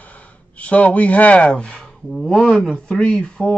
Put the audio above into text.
So we have 1, 3, 4,